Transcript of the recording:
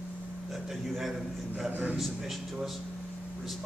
that you had in that early submission to us.